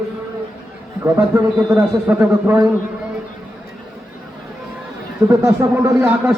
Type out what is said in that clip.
কথা থেকে কিন্তু না, শেষ পর্যন্ত থ্রোইন। সুপ্রিয় দর্শক মন্ডলী, আকাশ।